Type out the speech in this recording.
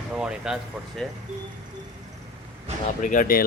Savani transport છે. આપણી ગાડી.